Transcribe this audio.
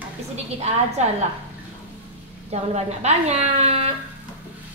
Tapi sedikit aja lah, jangan banyak-banyak.